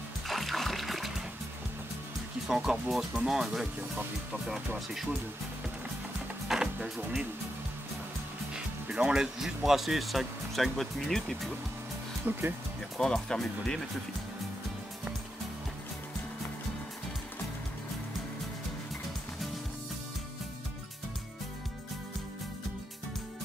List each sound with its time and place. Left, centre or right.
0.3 s music: centre
2.4 s speech: centre
6.8 s speech: right
8.5 s music: right
9.1 s speech: centre
12.3 s speech: right
12.9 s speech: centre